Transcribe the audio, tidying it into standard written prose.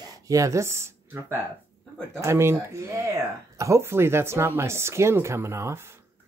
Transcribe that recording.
Yeah, this... Not bad. I mean, yeah. Hopefully that's not my skin coming off.